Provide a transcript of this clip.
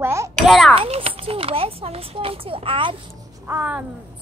Wet. Get out. Mine is too wet, so I'm just going to add.